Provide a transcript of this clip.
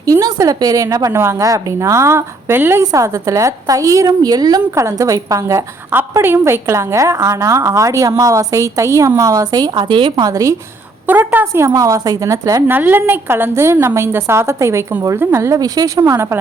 இன்னும் சில பேர் என்ன பண்ணுவாங்க அப்படின்னா, வெள்ளை சாதத்தில் தயிரும் எள்ளும் கலந்து வைப்பாங்க. அப்படியும் வைக்கலாங்க. ஆனால் ஆடி அமாவாசை, தை அமாவாசை, அதே மாதிரி புரட்டாசி அமாவாசை தினத்தில் நல்லெண்ணெய் கலந்து நம்ம இந்த சாதத்தை வைக்கும் பொழுது நல்ல விசேஷமான பலன்.